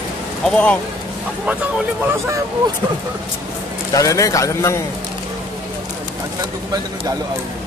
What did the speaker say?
Apa, Ong? Aku maca 15.000. Jarene gak seneng. Gak seneng tuku, seneng njaluk aku.